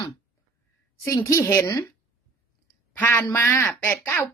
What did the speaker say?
สิ่งที่เห็น ผ่านมา 8-9